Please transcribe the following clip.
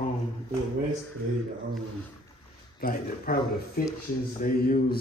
With Wesley, like probably the fictions they use.